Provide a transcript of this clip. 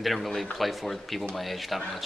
Didn't really play for people my age that much.